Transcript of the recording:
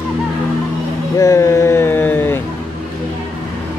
Yay!